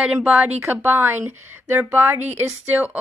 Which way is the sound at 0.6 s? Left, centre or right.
Right.